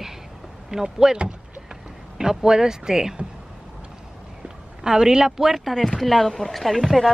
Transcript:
No puedo abrir la puerta de este lado porque está bien pegado.